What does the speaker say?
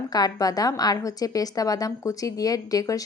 কাঠবাদাম আর হচ্ছে পেস্তা বাদাম কুচি দিয়ে ডেকোরেশন।